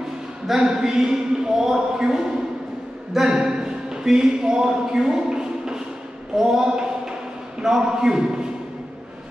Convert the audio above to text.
Then P or Q, then P or Q or not Q.